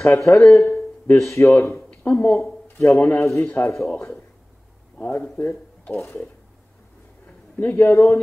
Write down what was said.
خطر بسیار. اما جوان عزیز، حرف آخر، حرف آخر، نگرانی.